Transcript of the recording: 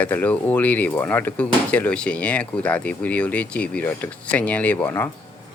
တလို့အိုးလေးတွေပေါ့နော်တခုခုဖြစ်လို့ရှိရင်အခုဒါဒီဗီဒီယိုလေးကြည့်ပြီးတော့စင်ညင်းလေးပေါ့နော်။